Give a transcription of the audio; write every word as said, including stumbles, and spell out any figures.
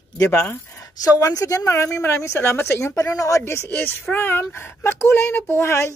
'Di ba? So once again, maraming maraming salamat sa inyong panonood. This is from Makulay na Buhay.